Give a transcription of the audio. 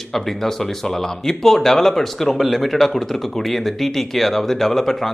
அப்படின்னு தான் சொல்லலாம். இப்போ டெவலப்பர்ஸ்க்கு ரொம்ப லிமிட்டடா கொடுத்திருக்கக்கூடிய இந்த DTK, அதாவது டெவலப்பர்.